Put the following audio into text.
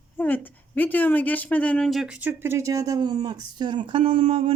Evet, videoma geçmeden önce küçük bir ricada bulunmak istiyorum. Kanalıma abone